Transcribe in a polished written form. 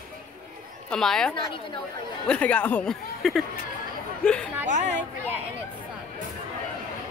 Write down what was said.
Amaya? It's not even over yet. When I got home. It's not even over yet, and it sucks.